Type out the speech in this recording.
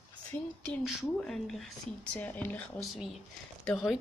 Finde den Schuh eigentlich, sieht sehr ähnlich aus wie der